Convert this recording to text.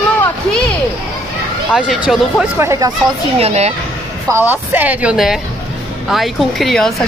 Lu, aqui! Ai, gente, eu não vou escorregar sozinha, né? Fala sério, né? Aí com criança,